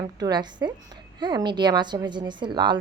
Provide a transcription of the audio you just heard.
2 রাখছি। হ্যাঁ, মিডিয়াম আঁচে ভেজে নিছি লাল।